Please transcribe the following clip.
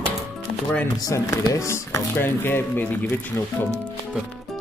Gren sent me this, or Gren gave me the original pump for